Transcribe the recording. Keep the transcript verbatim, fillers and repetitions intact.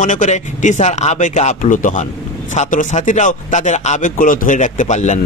মনে করে টিচার আবেগে আপ্লুত হন। ছাত্রছাত্রীরাও তাদের আবেগগুলো ধরে রাখতে পারলেন।